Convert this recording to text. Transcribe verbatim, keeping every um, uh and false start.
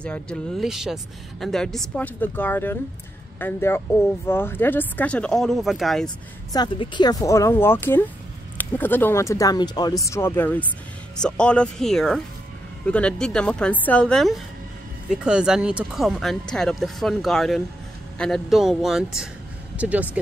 They're delicious, and they're this part of the garden, and they're over, they're just scattered all over, guys. So I have to be careful while I'm walking because I don't want to damage all the strawberries. So all of here, we're gonna dig them up and sell them because I need to come and tidy up the front garden, and I don't want to just get